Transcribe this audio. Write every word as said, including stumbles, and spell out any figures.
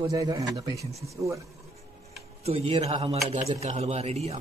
हो जाएगा and the patience is over. तो ये रहा हमारा गाजर का हलवा रेडी।